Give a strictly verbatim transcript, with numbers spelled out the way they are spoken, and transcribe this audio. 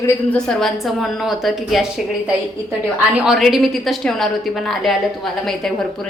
इकडे तुमचं सर्वांचं म्हणणं होतं की गॅस शेगडी ताई इथं ठेवा आणि ऑलरेडी मी तिथंच ठेवणार होती, पण आले आले तुम्हाला माहिती आहे भरपूर.